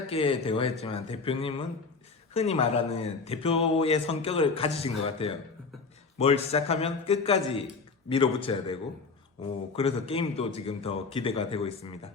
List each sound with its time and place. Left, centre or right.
0.1 s speech: centre